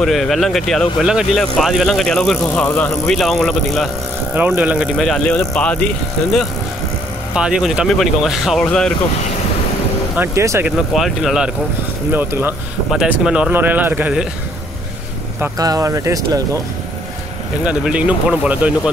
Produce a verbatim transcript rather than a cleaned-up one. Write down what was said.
ஒரு வெள்ளங்கட்டி அளவுக்கு, வெள்ளங்கட்டியில் பாதி வெள்ளங்கட்டி அளவுக்கு இருக்கும், அவ்வளோதான். நம்ம வீட்டில் வாங்கல பார்த்தீங்களா ரவுண்டு வெள்ளங்கட்டி மாதிரி, அதுலேயே வந்து பாதி வந்து பாதியை கொஞ்சம் கம்மி பண்ணிக்கோங்க, அவ்வளோதான் இருக்கும். ஆனால் டேஸ்ட் அதுக்கேற்ற மாதிரி குவாலிட்டி நல்லாயிருக்கும், உண்மையாக ஒத்துக்கலாம். மற்ற ஐஸ்கிரீம் மாதிரி நொர நொறையெல்லாம் இருக்காது, பக்காவான டேஸ்ட்டில் இருக்கும். எங்கே அந்த பில்டிங் இன்னும் போகணும் போல, இன்னும்.